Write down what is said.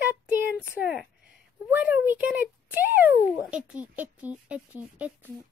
Dancer. What are we gonna do? Itchy, itchy, itchy, itchy.